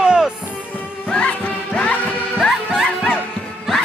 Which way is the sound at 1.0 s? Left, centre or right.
Left.